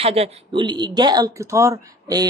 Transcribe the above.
حاجة يقول لي جاء القطار.